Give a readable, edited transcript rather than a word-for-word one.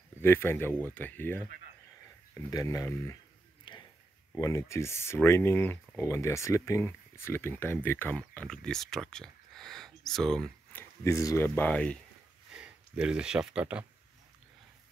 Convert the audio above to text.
They find their water here, and then when it is raining or when they are sleeping, sleeping time, they come under this structure. So this is whereby there is a chaff cutter.